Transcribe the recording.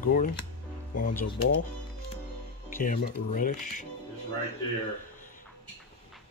Gordon, Lonzo Ball, Cam Reddish. It's right there.